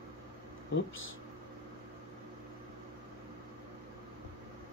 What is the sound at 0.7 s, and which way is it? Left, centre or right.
Speech, left.